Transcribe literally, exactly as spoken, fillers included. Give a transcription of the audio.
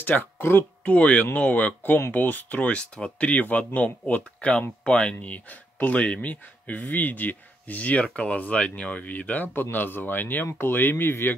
Крутое новое комбо-устройство три в одном от компании Playme в виде зеркала заднего вида под названием Playme.